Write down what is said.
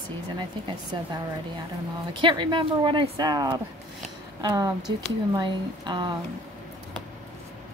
Season. I think I said that already. I don't know. I can't remember what I said. Do keep in mind,